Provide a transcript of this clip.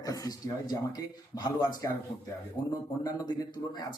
একটা সৃষ্টি হয় যে আমাকে ভালো আজকে আরো করতে হবে, অন্যান্য দিনের তুলনায়। আজকে।